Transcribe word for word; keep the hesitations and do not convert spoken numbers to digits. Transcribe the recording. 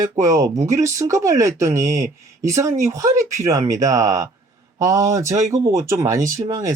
했고요. 무기를 승급하려 했더니 이상한 이 활이 필요합니다. 아, 제가 이거 보고 좀 많이 실망했어요.